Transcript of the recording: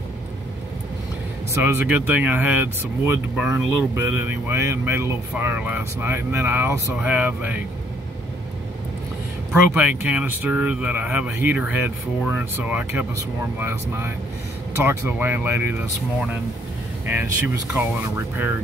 So it was a good thing I had some wood to burn a little bit anyway, and made a little fire last night. And then I also have a propane canister that I have a heater head for, and so I kept us warm last night. Talked to the landlady this morning, and she was calling a repair.